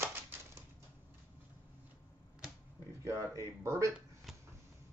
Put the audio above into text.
We've got a Burbot.